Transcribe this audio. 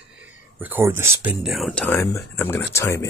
Record the spin down time, and I'm going to time it.